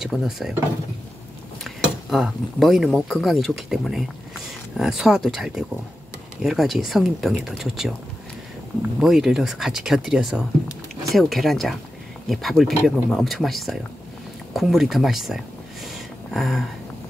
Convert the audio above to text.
집어넣었어요. 머위는 뭐 건강에 좋기 때문에 소화도 잘 되고 여러 가지 성인병에도 좋죠. 머위를 넣어서 같이 곁들여서 새우 계란장, 밥을 비벼 먹으면 엄청 맛있어요. 국물이 더 맛있어요.